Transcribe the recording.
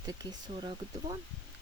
Такий 42.